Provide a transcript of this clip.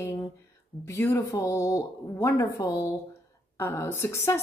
Beautiful, wonderful, successful.